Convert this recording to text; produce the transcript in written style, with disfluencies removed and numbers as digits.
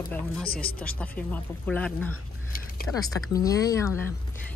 U nas jest też ta firma popularna. Teraz tak mniej, ale.